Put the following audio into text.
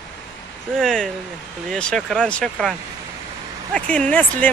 لي شكرا شكرا. كاين الناس اللي.